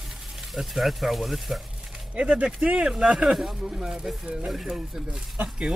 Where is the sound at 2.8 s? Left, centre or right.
Centre.